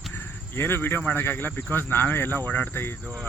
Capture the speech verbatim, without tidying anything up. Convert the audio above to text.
ಏನು ವಿಡಿಯೋ ಮಾಡೋಕ್ಕಾಗಿಲ್ಲ, because ನಾವೇ ಎಲ್ಲ ಓಡಾಡ್ತಾ ಇದ್ದು.